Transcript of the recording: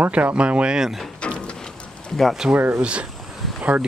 Work out my way and got to where it was hard to